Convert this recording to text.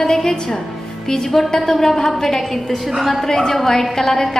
দেখেছ পিচবোর্ডটা? তোমরা ভাববে না কিন্তু শুধুমাত্র এই যে হোয়াইট কালারের।